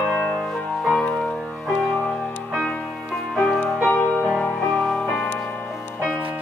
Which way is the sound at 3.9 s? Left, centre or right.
Left.